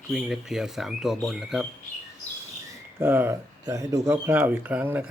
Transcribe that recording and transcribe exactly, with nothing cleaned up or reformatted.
วิ่งและเคลียร์สามตัวบนนะครับ ก็จะให้ดูคร่าวๆอีกครั้งนะครับ